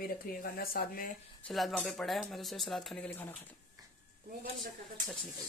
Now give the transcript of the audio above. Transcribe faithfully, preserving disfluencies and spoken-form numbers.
रख रही है खाना, साथ में सलाद वहाँ पे पड़ा है। मैं तो सिर्फ सलाद खाने के लिए खाना खाता हूँ, सच निकल।